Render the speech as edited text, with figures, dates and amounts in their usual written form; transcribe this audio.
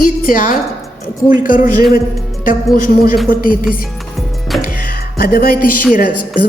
І ця кулька рожева також може котитись. А давайте ще раз з